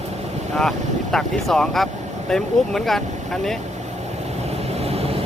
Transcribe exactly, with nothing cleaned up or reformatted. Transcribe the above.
อ่ะนี่ตักที่สองครับ เต็มอุ้มเหมือนกันคันนี้